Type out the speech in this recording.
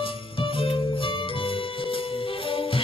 (no speech)